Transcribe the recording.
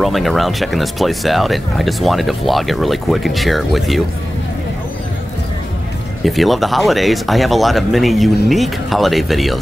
Roaming around checking this place out, and I just wanted to vlog it really quick and share it with you. If you love the holidays, I have a lot of many unique holiday videos.